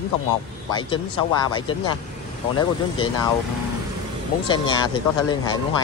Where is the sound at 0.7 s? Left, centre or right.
Centre.